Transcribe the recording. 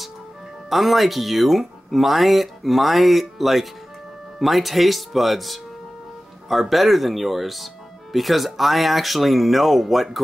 Unlike you, my taste buds are better than yours because I actually know what